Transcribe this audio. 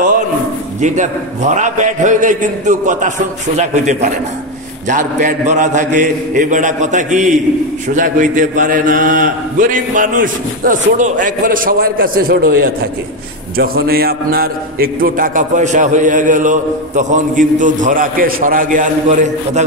যেটা ভরা পেট হইলে কিন্তু কথা সোজা কইতে পারে না। যার পেট ভরা থাকে এই বেড়া কথা কি সোজা কইতে পারে না। গরিব মানুষ তো ছোট, একবারে সবার কাছে ছোট হইয়া থাকে। যখনই আপনার একটু টাকা পয়সা হইয়া গেল তখন কিন্তু ধরাকে সরা জ্ঞান করে। কথা।